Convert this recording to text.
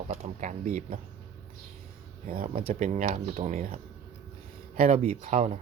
ก็ทำการบีบนะ เห็นครับมันจะเป็นงามอยู่ตรงนี้นะครับ ให้เราบีบเข้านะ